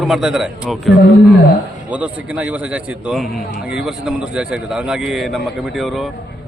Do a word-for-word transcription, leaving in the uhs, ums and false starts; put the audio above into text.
ಮಾಡ್ತಾ ಇದ್ದಾರೆ. ಓಕೆ. ಹೋದ ವರ್ಷಕ್ಕಿಂತ ಈ ವರ್ಷ ಜಾಸ್ತಿ ಇತ್ತು. ಹಾಗೆ ಈ ವರ್ಷದಿಂದ ಮುಂದೆ ವರ್ಷ ಜಾಸ್ತಿ ಆಗ್ತದೆ. ಹಾಗಾಗಿ ನಮ್ಮ ಕಮಿಟಿಯವರು.